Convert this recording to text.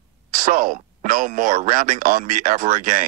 So, no more ratting on me ever again.